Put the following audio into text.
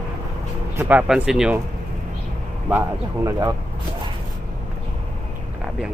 Napapansin nyo, maaga akong nag-out. Grabe ang